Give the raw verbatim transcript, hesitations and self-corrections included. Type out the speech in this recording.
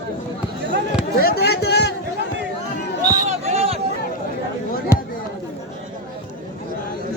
দে দে দে।